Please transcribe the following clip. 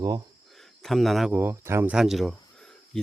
탐란하고 다음 산지로.